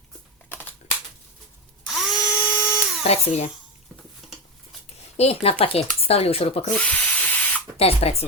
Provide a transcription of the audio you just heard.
Працює. І навпаки, ставлю шурупокрут, теж працює.